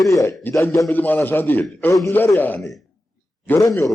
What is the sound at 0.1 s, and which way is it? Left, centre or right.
Speech, left.